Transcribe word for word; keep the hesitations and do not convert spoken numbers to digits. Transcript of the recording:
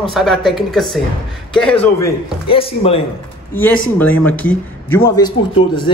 Não sabe a técnica certa. Quer resolver esse emblema e esse emblema aqui de uma vez por todas.